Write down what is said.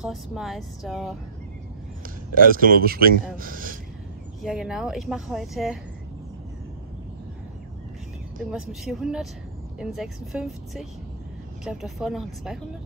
Crossmeister. Ja, das können wir überspringen. Ja, genau. Ich mache heute irgendwas mit 400 in 56. Ich glaube, davor noch ein 200.